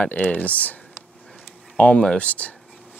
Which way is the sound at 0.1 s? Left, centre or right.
Left.